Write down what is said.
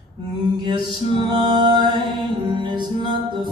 Guess mine is not the